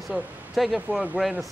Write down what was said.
So take it for a grain of